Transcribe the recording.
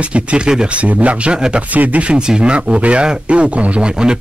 Qui est irréversible. L'argent appartient définitivement au REER et au conjoint. On ne